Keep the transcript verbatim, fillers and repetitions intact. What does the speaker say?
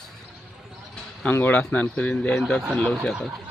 आंघोळा स्नान करीन जाईन दर्शन लवू शकत.